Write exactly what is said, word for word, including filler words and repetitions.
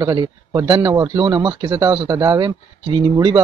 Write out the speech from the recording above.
ورغلي. خو دننه ورتلو نه مخکې زه تاسو ته دا وایم چې د نیموړي.